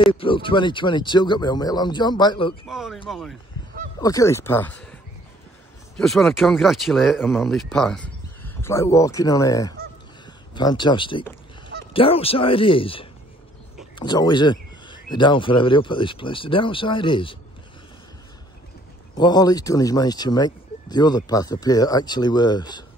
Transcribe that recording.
April 2022, got me on my long jump bike, look. Morning, morning. Look at this path. Just want to congratulate them on this path. It's like walking on air. Fantastic. Downside is, there's always a down for everybody up at this place. The downside is, well, all it's done is managed to make the other path appear actually worse.